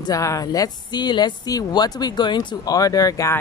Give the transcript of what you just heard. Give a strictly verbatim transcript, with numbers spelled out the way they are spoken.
Uh, let's see, let's see what we're going to order, guys.